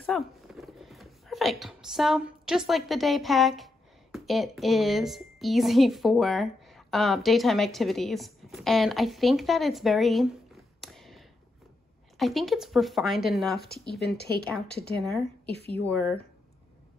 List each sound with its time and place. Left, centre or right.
0.0 s speech: centre
14.1 s speech: left
15.0 s speech: centre